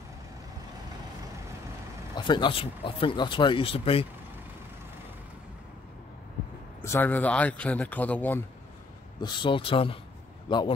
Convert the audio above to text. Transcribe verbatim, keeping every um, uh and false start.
I think that's I think that's where it used to be. It's either the eye clinic or the one, the Sultan, that one.